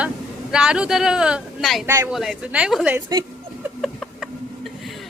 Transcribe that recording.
रानू तर नाही, नाही बोलायचं, नाही बोलायचं.